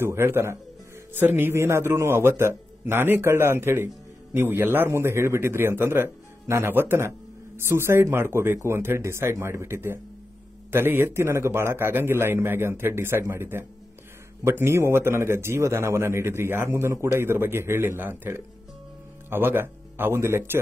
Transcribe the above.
ಹೇಳ್ತಾನ, ಸರ್ ನೀವೇನಾದ್ರೂ ಅವತ್ತ ನಾನೇ ಕಳ್ಳ ಅಂತ ಹೇಳಿ ನೀವು ಎಲ್ಲಾರ ಮುಂದೆ ಹೇಳ್ಬಿಟ್ಟಿದ್ರಿ ಅಂತಂದ್ರ ನಾನು ಅವತ್ತನ ಸೂಸೈಡ್ ಮಾಡ್ಕೋಬೇಕು ಅಂತ ಹೇಳಿ ಡಿಸೈಡ್ ಮಾಡಿಬಿಟ್ಟಿದ್ದೆ. ತಲೆ ಎತ್ತಿ ನನಗೆ ಬಾಳಕ್ ಆಗಂಗಿಲ್ಲ ಇನ್ಮ್ಯಾಗ ಅಂತ ಹೇಳಿ ಡಿಸೈಡ್ ಮಾಡಿದ್ದೆ. ಬಟ್ ನೀವು ಅವತ್ತ ನನಗೆ ಜೀವದಾನವನ್ನ ನೀಡಿದ್ರಿ, ಯಾರ ಮುಂದನೂ ಕೂಡ ಇದ್ರ ಬಗ್ಗೆ ಹೇಳಿಲ್ಲ ಅಂತ ಹೇಳಿ. ಅವಾಗ ಆ ಒಂದು ಲೆಕ್ಚರ್.